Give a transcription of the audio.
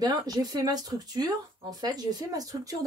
Bien, j'ai fait ma structure. En fait, j'ai fait ma structure.